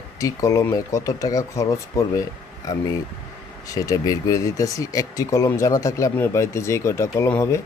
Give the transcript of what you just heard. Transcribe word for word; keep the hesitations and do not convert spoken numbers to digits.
একটি কলমে কত টাকা খরচ পড়বে আমি সেটা বের করে দিতেছি। একটি কলম জানা থাকলে আপনার বাড়িতে যে কয়টা কলম হবে।